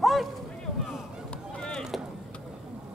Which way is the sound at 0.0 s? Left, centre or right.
Centre.